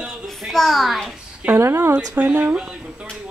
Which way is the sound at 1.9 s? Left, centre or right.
Right.